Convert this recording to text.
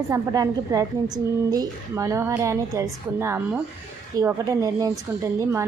చంపడానికి ప్రయత్నించింది మనోహరి అని తెలుసుకున్న అమ్ము ఇక ఒకటే నిర్ణయించుకుంటుంది.